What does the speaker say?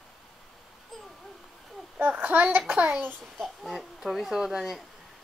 こんなこにして。ね、飛びそうだね。